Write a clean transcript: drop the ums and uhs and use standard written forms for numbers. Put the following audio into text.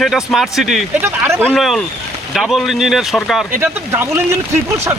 এটা smart city, এটা আরে ভাই- উন্নয়ন, ডাবল ইঞ্জিনের সরকার। এটা তো double engine triple.